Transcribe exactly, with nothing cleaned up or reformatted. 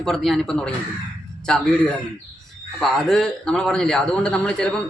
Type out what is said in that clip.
പുറത്ത് ഞാനിപ്പം തുടങ്ങിയിട്ടുണ്ട് ചാ വീഡിയോ ഇടാൻ വേണ്ടി. അപ്പോൾ അത് നമ്മൾ പറഞ്ഞില്ലേ, അതുകൊണ്ട് നമ്മൾ ചിലപ്പം.